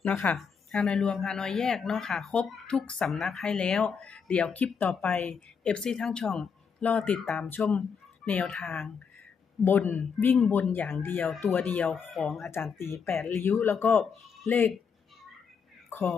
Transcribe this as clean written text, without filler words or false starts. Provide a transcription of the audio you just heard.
เนาะค่ะฮานอยรวมฮานอยแยกเนาะค่ะ ครบทุกสำนักให้แล้ว เดี๋ยวคลิปต่อไป FC ทั้งช่องรอติดตามชมแนวทาง บนวิ่งบนอย่างเดียวตัวเดียวของอาจารย์ตี8ริ้ว แล้วก็เลข ขอ